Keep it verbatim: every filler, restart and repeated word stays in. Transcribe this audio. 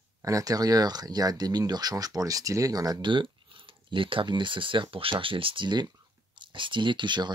À l'intérieur, il y a des mines de rechange pour le stylet, il y en a deux. Les câbles nécessaires pour charger le stylet. Stylet que j'ai.